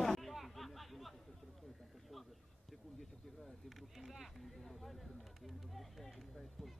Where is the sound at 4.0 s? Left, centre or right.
Centre.